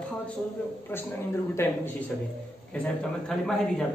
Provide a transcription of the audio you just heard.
તફાવત શોધો પ્રશ્નની અંદર ઉલટા પૂછી શકે કે સાહેબ, તમે ખાલી માહિતી જ આપી.